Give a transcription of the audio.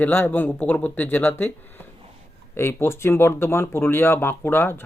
জেলা এবং উপকূলবর্তী জেলাতে এই পশ্চিম বর্ধমান, পুরুলিয়া, বাঁকুড়া,